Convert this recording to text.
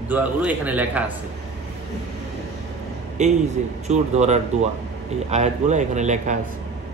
দোয়াগুলো এখানে লেখা আছে। এই যে চোর ধরার দোয়া, এই আয়াতগুলো এখানে লেখা আছে।